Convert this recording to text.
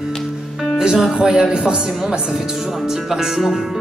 Des gens incroyables et forcément, bah, ça fait toujours un petit pincement.